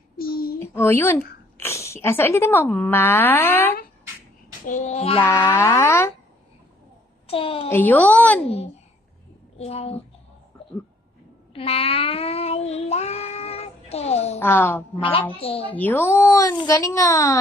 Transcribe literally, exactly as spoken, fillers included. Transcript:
O, yun. Ah, so, ulitin mo. Ma. La. K. Ayun. Malaki. Oh, ma. Malaki. Yun. Galing ah.